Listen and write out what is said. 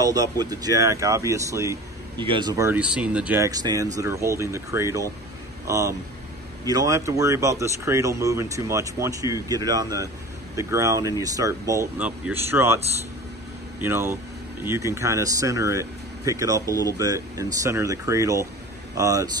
Held up with the jack. Obviously, you guys have already seen the jack stands that are holding the cradle. You don't have to worry about this cradle moving too much. Once you get it on the ground and you start bolting up your struts, you know, you can kind of center it, pick it up a little bit and center the cradle.